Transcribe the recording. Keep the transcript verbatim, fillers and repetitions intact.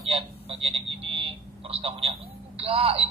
Bagian bagian yang ini, terus kamunya enggak, ini.